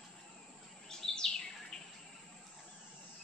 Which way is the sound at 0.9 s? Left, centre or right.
Centre.